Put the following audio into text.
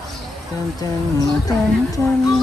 Ten, ten, ten, ten.